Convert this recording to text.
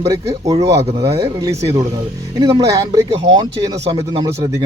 Break ഒഴിവാക്കുന്നത്, അതായത് release ചെയ്ത് കൊടുക്കുന്നത്. ഇനി നമ്മൾ hand brake horn ചെയ്യുന്ന സമയത്ത് നമ്മൾ ശ്രദ്ധിക്കണം.